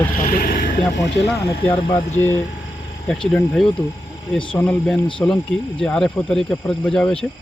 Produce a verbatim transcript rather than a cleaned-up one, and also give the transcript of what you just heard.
ખાતે ત્યાં પહોંચેલા અને ત્યારબાદ જે એક્સિડન્ટ થયું હતું એ સોનલબેન સોલંકી, જે આરએફઓ તરીકે ફરજ બજાવે છે.